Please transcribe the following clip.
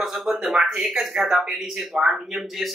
સંબંધ માથે એક જ ઘાત આપેલી છે, તો આ નિયમ જે છે.